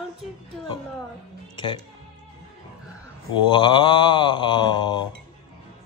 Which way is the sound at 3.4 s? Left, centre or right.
Centre.